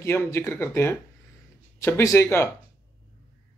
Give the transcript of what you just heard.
की हम जिक्र करते हैं। 26A का।